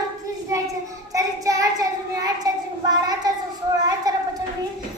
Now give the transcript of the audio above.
30 घ्यायचं. 4 4, 4 दुणे 8, 4 3 12, 4 16, 4 5 20.